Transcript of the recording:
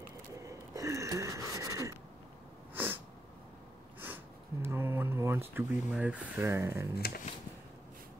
No one wants to be my friend.